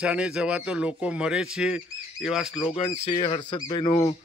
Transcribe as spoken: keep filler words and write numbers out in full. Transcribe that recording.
સ્મશાને જવા તો લોકો મરે છે એવા સ્લોગન છે હર્ષદભાઈનું.